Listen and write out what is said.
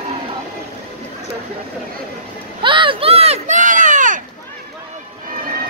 Whose lives matter?